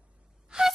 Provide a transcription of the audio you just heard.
哎